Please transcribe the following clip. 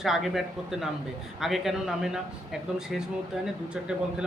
আগে ব্যাট করতে নামবে, আগে কেন নামে না? একদম শেষ মুহূর্তে আনে, দু চারটে বল খেলে।